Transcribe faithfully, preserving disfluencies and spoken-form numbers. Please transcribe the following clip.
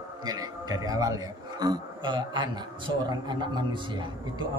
Gini, dari awal ya. Hmm. Eh, anak, seorang anak manusia itu.